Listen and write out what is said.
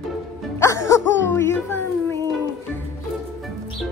Oh, you found me.